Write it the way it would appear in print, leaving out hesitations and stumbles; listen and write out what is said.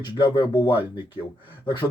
Для вербувальників. Так що.